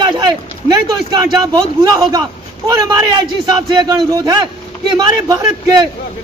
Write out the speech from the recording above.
जाए, नहीं तो इसका अंजाम बहुत बुरा होगा। और हमारे एलजी साहब से एक अनुरोध है कि हमारे भारत के।